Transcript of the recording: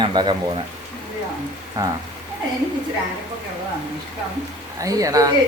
ഉണ്ടാക്കാൻ പോകുന്നത്. ആ. എനിക്ക് ഇച്ചിരി അരപ്പൊക്കെ ഉള്ളതാണ് ഇഷ്ടം. അയ്യടാ.